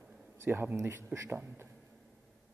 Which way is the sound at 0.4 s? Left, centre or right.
Right.